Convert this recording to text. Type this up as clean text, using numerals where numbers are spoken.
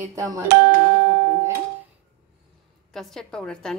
ஏற்ற மாதிரி இது போட்டுருங்க. கஸ்டர்ட் பவுடர் தண்ணி.